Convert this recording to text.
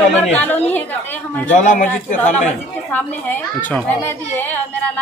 Colony है कहते हैं हमारे दौला मस्जिद के सामने। मस्जिद के सामने है। अच्छा। अहमदी है और मेरा।